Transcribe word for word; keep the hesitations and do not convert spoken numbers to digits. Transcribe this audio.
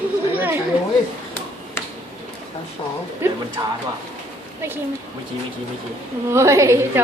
ใช้โอ้ย ชาร์จสอง มันชาร์จว่ะ ไม่คิด ไม่คีไม่คีไม่คี โอ้ย